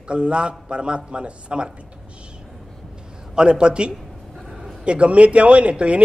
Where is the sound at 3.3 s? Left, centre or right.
Right.